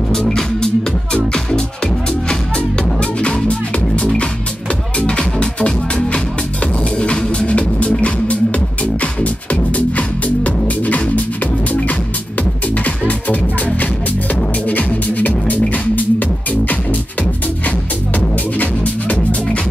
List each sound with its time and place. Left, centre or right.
0.1 s music: centre
3.0 s music: left
12.7 s music: left
18.6 s music: left